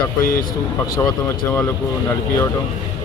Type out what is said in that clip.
తక్కువ చేస్తూ పక్షవాతం వచ్చిన వాళ్ళకు నడిపివ్వటం.